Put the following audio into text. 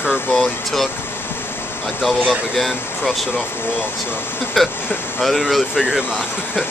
Curveball he took. I doubled up again, crushed it off the wall. So I didn't really figure him out.